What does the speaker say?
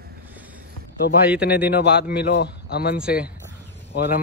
तो भाई इतने दिनों बाद मिलो अमन से, और हम।